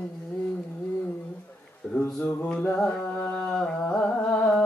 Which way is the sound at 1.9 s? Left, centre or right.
Left.